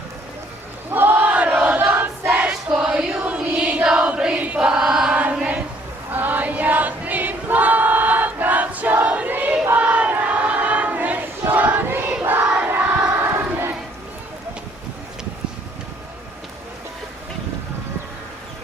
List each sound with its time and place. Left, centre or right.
0.9 s a sound: right
1.5 s crowd: centre
1.9 s choir: right
2.4 s choir: centre
3.2 s chant: centre
3.8 s choir: centre
12.2 s crowd: right